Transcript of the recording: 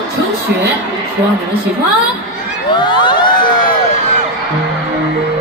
初雪，希望你们喜欢。